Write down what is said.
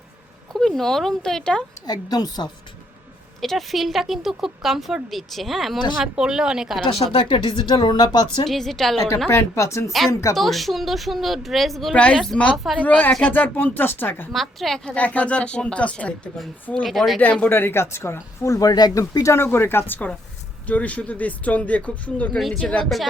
খুবই নরম তো এটা, একদম সফট। এটার ফিলটা কিন্তু খুব কমফোর্ট দিচ্ছে। হ্যাঁ, মনে হয় পরলে অনেক আরাম হবে। এটার সাথে একটা ডিজিটাল ওড়না পাচ্ছেন, একটা ডিজিটাল ওড়না, প্যান্ট পাচ্ছেন সেম কাপড়ে। এত সুন্দর সুন্দর ড্রেসগুলো প্রাইস মাত্র 1050 টাকা। মাত্র 1050 টাকা। দেখতে পারেন ফুল বডিটা এমব্রয়ডারি কাজ করা, ফুল বডিটা একদম পিটানো করে কাজ করা, জরি সুতো দিয়ে স্টোন দিয়ে খুব সুন্দর করে নিচে র্যাপেলটা।